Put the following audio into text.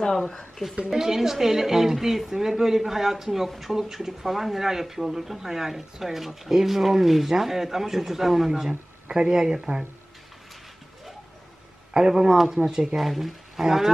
Sağlık. Kesinlikle. Ki enişteyle evli değilsin ve böyle bir hayatın yok. Çoluk çocuk falan neler yapıyor olurdun hayal et. Söyle bakalım. Evli olmayacağım. Evet ama çok Çocuk uzatmadan. olmayacağım. Kariyer yapardım. Arabamı altıma çekerdim. Hayatım.